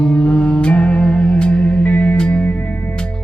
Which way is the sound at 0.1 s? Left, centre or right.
Left.